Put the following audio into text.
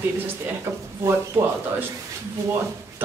Aktiivisesti ehkä 1,5 vuotta.